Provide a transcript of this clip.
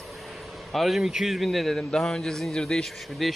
Aracım 200 binde dedim. Daha önce zincir değişmiş mi?